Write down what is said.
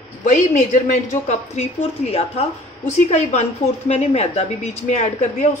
वही मेजरमेंट जो कप 3/4 लिया था उसी का ही 1/4 मैंने मैदा भी बीच में ऐड कर दिया।